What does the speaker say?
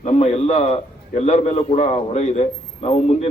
ನಮ್ಮ ಎಲ್ಲರ ಮೇಲೂ ಕೂಡ ಆ ಹೊರೆ ಇದೆ. ನಾವು ಮುಂದಿನ.